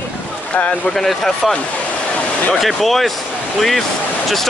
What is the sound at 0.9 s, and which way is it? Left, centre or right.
Speech, centre.